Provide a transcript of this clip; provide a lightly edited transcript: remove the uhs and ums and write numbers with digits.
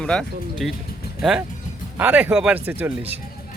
আমরা টিকিট, হ্যাঁ, আরে আবার 46।